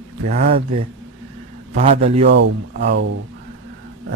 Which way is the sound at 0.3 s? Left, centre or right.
Right.